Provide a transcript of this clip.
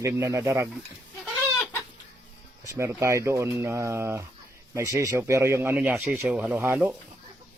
Na nadarag. Tapos meron tayo doon may sisiw, pero yung ano niya, sisiw, halo-halo.